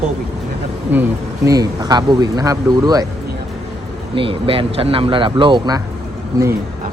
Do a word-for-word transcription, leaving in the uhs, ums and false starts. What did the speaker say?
โปวิกนะครับ อืม นี่ Akrapovic นะครับ ดูด้วย นี่ครับ นี่แบรนด์ชั้นนำระดับโลกนะ นี่